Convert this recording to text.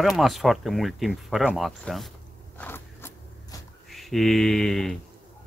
Am rămas foarte mult timp fără matcă și